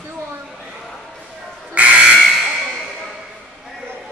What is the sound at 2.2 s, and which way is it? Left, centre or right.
Fire alarm, centre.